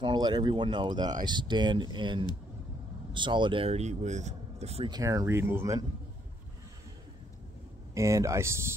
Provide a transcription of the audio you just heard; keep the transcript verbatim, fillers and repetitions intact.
Want to let everyone know that I stand in solidarity with the Free Karen Read movement, and I